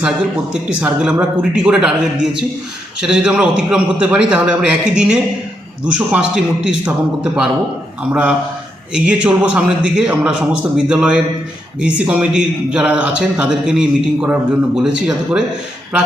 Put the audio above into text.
Circle, প্রত্যেকটি circle আমরা 20টি করে টার্গেট দিয়েছি। সেটা যদি আমরা অতিক্রম করতে পারি, তাহলে আমরা একই দিনে 205টি মূর্তি স্থাপন করতে পারবো। আমরা এগিয়ে চলবো সামনের দিকে। আমরা সমস্ত বিদ্যালয়ের ভিসি কমিটির যারা আছেন তাদেরকে নিয়ে মিটিং করার জন্য বলেছি, যাতে করে।